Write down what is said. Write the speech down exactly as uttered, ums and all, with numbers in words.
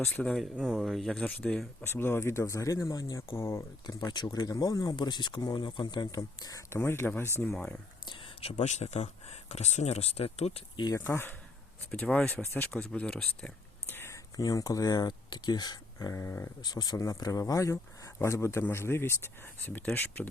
Рослина, ну, як завжди, особливо відео взагалі немає ніякого, тим паче україномовного або російськомовного контенту, тому я для вас знімаю. Щоб бачите, яка красуня росте тут і яка, сподіваюся, у вас теж колись буде рости. Мінімум, коли я такі ж е, сосен напрививаю, у вас буде можливість собі теж придбати.